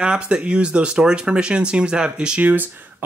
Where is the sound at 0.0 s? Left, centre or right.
Centre.